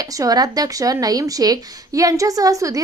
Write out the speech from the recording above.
शहराध्यक्ष नईम शेख यांच्यासह सुधीर.